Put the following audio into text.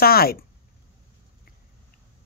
Side.